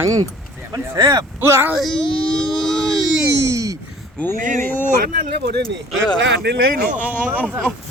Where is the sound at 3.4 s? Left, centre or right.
Right.